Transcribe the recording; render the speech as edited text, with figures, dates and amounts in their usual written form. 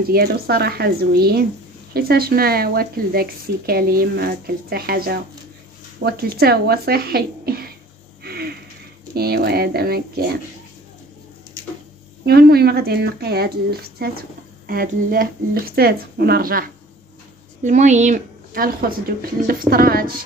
ديالو صراحة زوين، حيتاش ما واكل داك السيكالي، ما واكل حتى حاجة، واكل حتى هو صحي. ايوا هذا ما كان. المهم غادي نقي هاد اللفتات ونرجع. المهم الخوت دوك اللفت راه.